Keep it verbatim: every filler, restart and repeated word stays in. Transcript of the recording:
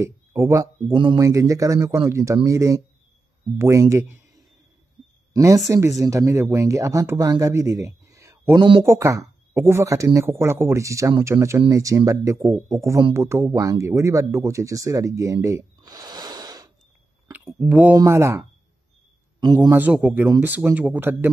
Oba guno mwenge njagala mikwano gintamiire bwenge, n'ensimbi zintamire bwenge, abantu bangabirire. Ono mukoka okuva kati nekukolako buli kikyamu kyonna kyonna ekimbaddeko okuva mu buto bwange, weriba ddogo kye kiseera ligende. Bw'omala ng'omaze okwogera, omubisi gw'enjuki gwagutadde.